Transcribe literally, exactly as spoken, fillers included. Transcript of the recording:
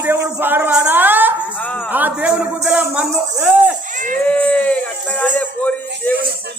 దేవుడు పాడవాడా? ఆ దేవుని గుద్దల మన్ను. ఏ, అట్లా కాదే పోరి, దేవుని.